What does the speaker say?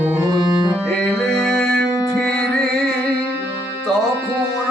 এলেম ফিরে তখন।